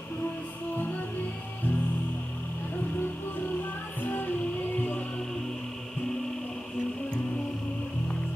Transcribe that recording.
Mas toda vez eu procuro uma saída.